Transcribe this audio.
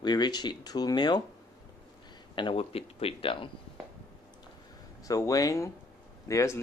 We reach it 2 mil, and we put it down. So when there's